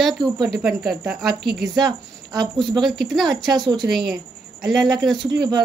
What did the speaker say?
के ऊपर डिपेंड करता है। आपकी ग़िज़ा, आप उस वक्त कितना अच्छा सोच रही हैं, अल्लाह, अल्लाह के रसूल के।